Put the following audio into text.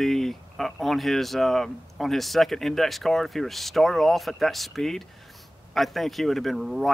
On his second index card, if he would have started off at that speed, I think he would have been right.